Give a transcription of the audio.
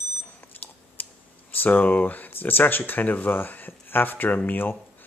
So it's actually kind of after a meal.